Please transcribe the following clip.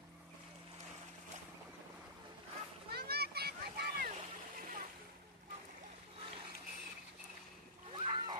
Mama takut.